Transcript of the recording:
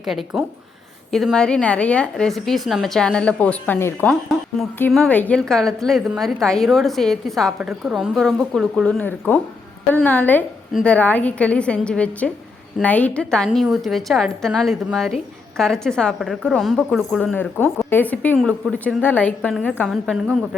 கிடைக்கும். இது மாதிரி நிறைய ரெசிபிஸ் நம்ம சேனலில் போஸ்ட் பண்ணியிருக்கோம். முக்கியமாக வெயில் காலத்தில் இது மாதிரி தயிரோடு சேர்த்து சாப்பிட்றதுக்கு ரொம்ப ரொம்ப குளு குளுன்னு இருக்கும். முதல் நாளே இந்த ராகி களி செஞ்சு வச்சு நைட்டு தண்ணி ஊற்றி வச்சு அடுத்த நாள் இது மாதிரி கரைச்சி சாப்பிட்றதுக்கு ரொம்ப குளு குளுன்னு இருக்கும். ரெசிபி உங்களுக்கு பிடிச்சிருந்தா லைக் பண்ணுங்கள், கமெண்ட் பண்ணுங்கள், உங்கள்.